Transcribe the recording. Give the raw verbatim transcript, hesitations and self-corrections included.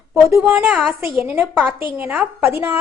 பொதுவான ஆசை என்னன்னு பார்த்தீங்கன்னா பதினாறு.